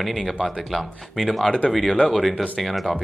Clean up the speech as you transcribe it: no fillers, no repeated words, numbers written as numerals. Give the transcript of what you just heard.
பண்ணி நீங்கள் பார்த்துக்கலாம். மீண்டும் அடுத்த வீடியோவில் ஒரு இன்ட்ரெஸ்டிங்கான டாபிக்.